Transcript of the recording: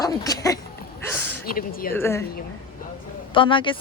함께 이름 지어주세요. 네. 떠나겠습니다.